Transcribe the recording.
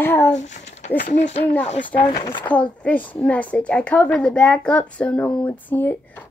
I have this new thing that we're starting. It's called Fish Message. I covered the back up so no one would see it.